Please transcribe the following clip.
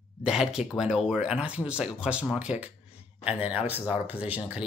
The head kick went over, and I think it was like a question mark kick. And then Alex was out of position.